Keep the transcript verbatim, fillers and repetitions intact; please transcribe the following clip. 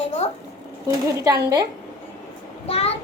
ফুলঝুরি টানবে।